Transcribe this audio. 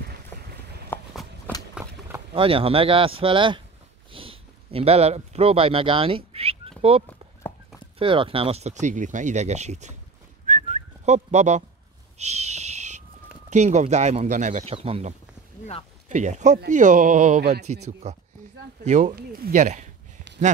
Anya, ha megállsz vele, én bele, próbálj megállni, hopp, fölraknám azt a ciglit, mert idegesít. Hopp, baba. King of Diamond a neve, csak mondom. Na. Figyelj, hopp, jó van, cicuka. Jó, gyere.